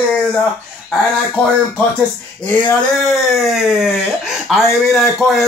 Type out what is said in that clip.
And I call him Curtis. I mean, I call him.